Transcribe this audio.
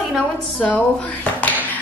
You know what's so